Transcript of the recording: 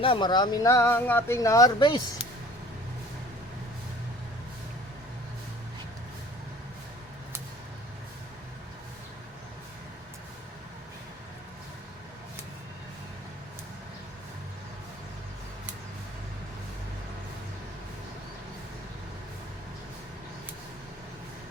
Na, marami na ang ating na-harvest.